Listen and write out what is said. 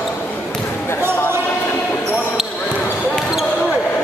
You got a spot.